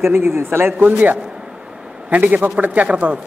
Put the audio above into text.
करने की सलाहियत कौन दिया? हैंडीकैप पड़े क्या करता हो?